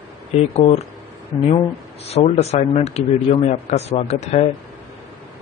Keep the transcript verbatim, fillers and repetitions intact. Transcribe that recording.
एक और new sold assignment की वीडियो में आपका स्वागत है।